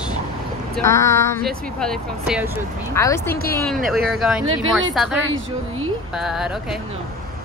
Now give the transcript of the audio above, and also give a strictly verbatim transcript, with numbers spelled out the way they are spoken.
Donc, Um, je suis parler français aujourd'hui. I was thinking that we were going to be more southern, jolie. But okay. No.